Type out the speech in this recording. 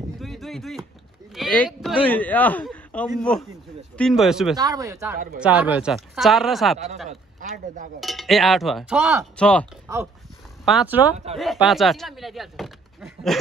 2 2 2 1 2। अम्बो 3 भयो सुबेश। 4 भयो, 4 4 भयो, 4 4 र 7। ए 8 भयो। 6 6 5 र 5 8। मिलाइदिइहाल्छु।